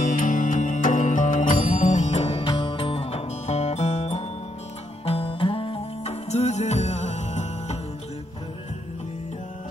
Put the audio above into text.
(no speech)